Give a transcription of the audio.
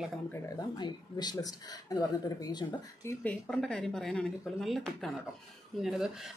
നമുക്ക് എഴുതാം. My wish list എന്ന് പറഞ്ഞിട്ടൊരു പേജുണ്ട്. ഈ പേപ്പറിന്റെ കാര്യം പറയാനാണെങ്കിൽ പോലും നല്ല തിക്കാണ് കേട്ടോ. ഞാനത്.